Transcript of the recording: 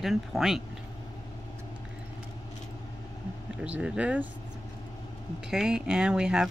Point. There's it is. Okay, and we have